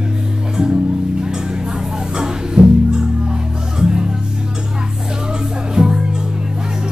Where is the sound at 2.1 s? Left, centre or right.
Right.